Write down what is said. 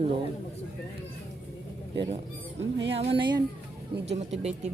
Pero, hayaan mo na yan. Medyo matibay-tibay.